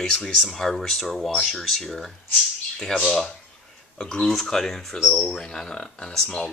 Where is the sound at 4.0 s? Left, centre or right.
Centre.